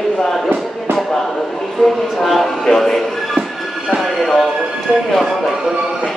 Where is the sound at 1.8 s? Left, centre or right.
Centre.